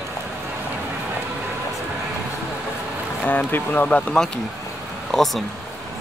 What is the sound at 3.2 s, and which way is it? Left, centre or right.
Speech, left.